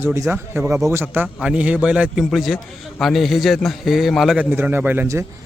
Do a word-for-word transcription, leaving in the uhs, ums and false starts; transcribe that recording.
जोडीचा. हे बघा, बघू शकता. आणि हे बैल आहेत पिंपळीचे आणि हे जे आहेत ना, हे मालक आहेत मित्रांनो या बैलांचे.